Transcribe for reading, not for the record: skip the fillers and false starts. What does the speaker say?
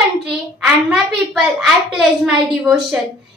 Country and my people, I pledge my devotion.